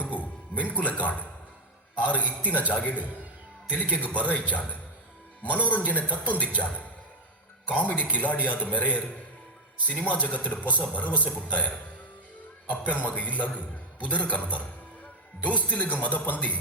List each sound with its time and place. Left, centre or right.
0.0 s music: left
2.0 s a man's voice: left
12.6 s a man's voice: left